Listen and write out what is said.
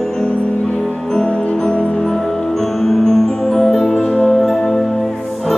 (no speech)